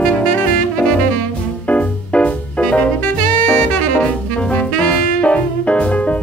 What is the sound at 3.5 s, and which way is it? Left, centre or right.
Saxophone, left.